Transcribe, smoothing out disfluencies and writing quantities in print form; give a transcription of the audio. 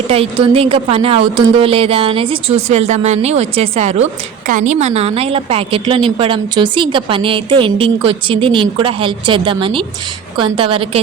అవుతుంది, ఇంకా పని అవుతుందో లేదా అనేసి చూసి వెళ్దామని వచ్చేసారు. కానీ మా నాన్న ఇలా ప్యాకెట్లో నింపడం చూసి ఇంకా పని అయితే ఎండింగ్కి వచ్చింది, నేను కూడా హెల్ప్ చేద్దామని కొంతవరకు.